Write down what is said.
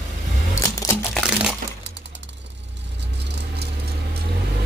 (no speech)